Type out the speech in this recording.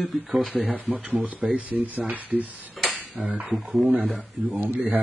Because they have much more space inside this cocoon, and you only have.